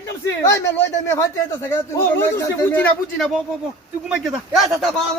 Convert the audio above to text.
এই মে লই দে মে ফাটে তো সেগা তুই। ও বুঝছি, বুঝছি না, বুঝছি না, বো বো বো, তুই ঘুমাই গেছা। এ চাচা।